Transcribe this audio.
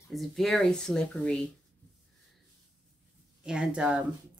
It's very slippery. And